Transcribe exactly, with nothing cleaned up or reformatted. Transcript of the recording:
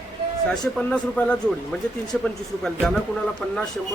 सहाशे पन्नास रुपयाला जोडी म्हणजे तीनशे पंचवीस रुपयाला. ज्याला कुणाला पन्नास, शंभर.